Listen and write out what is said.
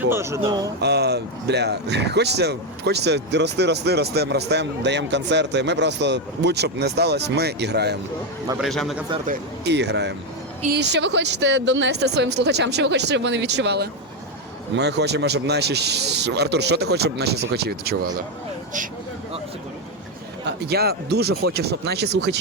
Тоже, да. А, бля, хочеться рости, рости, ростем, ростем, даємо концерти. Ми просто, будь-що б не сталося, ми і граємо. Ми приїжджаємо на концерти і граємо. І що ви хочете донести своїм слухачам? Що ви хочете, щоб вони відчували? Ми хочемо, щоб наші. Артур, що ти хочеш, щоб наші слухачі відчували? Я дуже хочу, щоб наші слухачі.